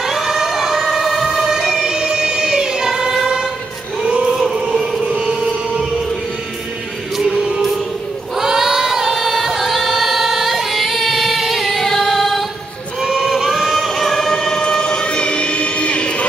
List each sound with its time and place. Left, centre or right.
0.0 s emergency vehicle: centre
1.7 s music: centre
4.0 s choir: right
4.3 s a sound: centre
5.0 s music: centre
8.4 s choir: centre
13.0 s choir: centre
13.3 s singing: centre; by 16.3 s left